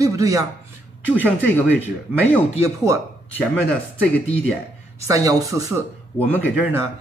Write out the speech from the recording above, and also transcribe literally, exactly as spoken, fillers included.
对不对呀？就像这个位置没有跌破前面的这个低点三幺四四，我们给这儿呢。